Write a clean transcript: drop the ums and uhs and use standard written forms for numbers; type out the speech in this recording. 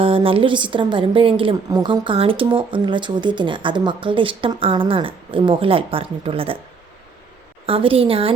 നല്ലൊരു ചിത്രം വരുമ്പോഴെങ്കിലും മുഖം കാണിക്കുമോ എന്നുള്ള ചോദ്യത്തിന് അത് മക്കളുടെ ഇഷ്ടം ആണെന്നാണ് മോഹൻലാൽ പറഞ്ഞിട്ടുള്ളത്. അവരെ ഞാൻ.